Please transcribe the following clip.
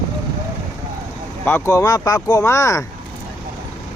ปาโกมาปาโกมา